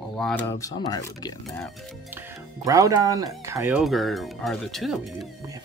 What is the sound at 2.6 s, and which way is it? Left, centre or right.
Speech, centre.